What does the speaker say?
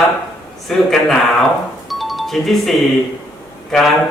เสื้อกันหนาว ชิ้นที่ 4 กาง